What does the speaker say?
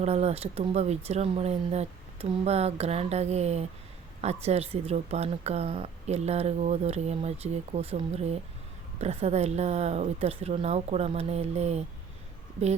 ಅಷ್ಟೇ ತುಂಬ ವಿಜೃಂಭಣೆಯಿಂದ ತುಂಬ ಗ್ರ್ಯಾಂಡಾಗಿ ಆಚರಿಸಿದ್ರು. ಪಾನಕ ಎಲ್ಲರಿಗೂ, ಹೋದವರಿಗೆ ಮಜ್ಜಿಗೆ, ಕೋಸಂಬರಿ, ಪ್ರಸಾದ ಎಲ್ಲ ವಿತರಿಸಿದ್ರು. ನಾವು ಕೂಡ ಮನೆಯಲ್ಲಿ. ಬೇಗ.